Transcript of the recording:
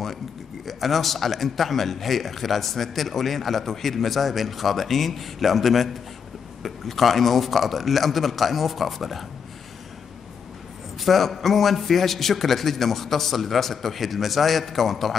نص على أن تعمل الهيئة خلال السنتين الأولين على توحيد المزايا بين الخاضعين لأنظمة القائمة وفق الأنظمة القائمة وفق أفضلها. فعموما فيها شكلت لجنة مختصة لدراسة توحيد المزايا، تكون طبعا.